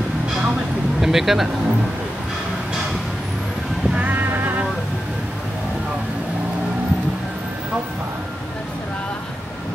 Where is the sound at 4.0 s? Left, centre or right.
Right.